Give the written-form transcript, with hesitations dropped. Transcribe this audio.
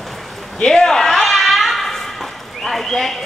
Yeah! Dai, Jack.